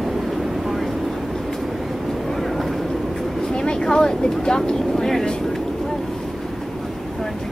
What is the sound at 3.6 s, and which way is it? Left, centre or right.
Vehicle, left.